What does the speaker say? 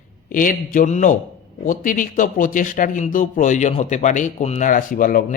এর জন্য অতিরিক্ত প্রচেষ্টার কিন্তু প্রয়োজন হতে পারে কন্যা রাশি বা লগ্নের।